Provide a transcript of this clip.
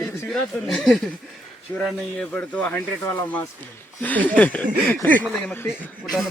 छुरा तो नहीं। छुरा नहीं है, पर तो 100 वाला मास्क है।